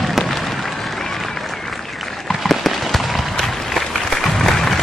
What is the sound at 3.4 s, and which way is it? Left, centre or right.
Applause, centre.